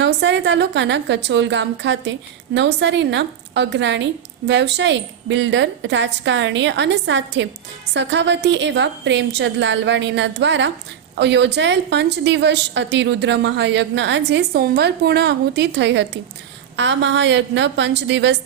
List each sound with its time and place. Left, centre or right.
0.0 s a woman's voice: right